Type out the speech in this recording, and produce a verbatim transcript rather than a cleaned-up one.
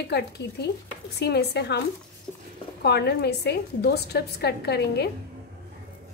Cut की थी उसी में से हम कॉर्नर में से दो स्ट्रिप्स कट करेंगे।